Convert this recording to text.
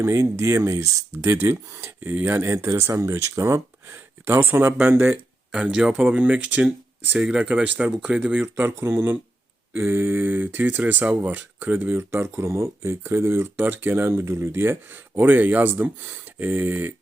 Ödemeyin diyemeyiz dedi. Yani enteresan bir açıklama. Daha sonra ben de yani cevap alabilmek için sevgili arkadaşlar, bu Kredi ve Yurtlar Kurumu'nun Twitter hesabı var. Kredi ve Yurtlar Kurumu, Kredi ve Yurtlar Genel Müdürlüğü diye. Oraya yazdım.